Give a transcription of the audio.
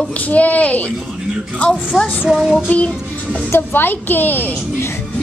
Okay, our first one will be the Viking.